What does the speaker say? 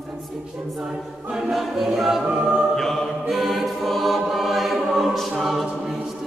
Ein Zwickchen sein, holla hier, ja, geht vorbei und schaut nicht.